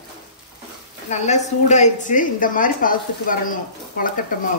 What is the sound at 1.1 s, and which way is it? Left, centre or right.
Speech, left.